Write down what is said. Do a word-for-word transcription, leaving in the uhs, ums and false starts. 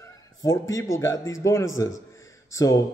Four people got these bonuses. So.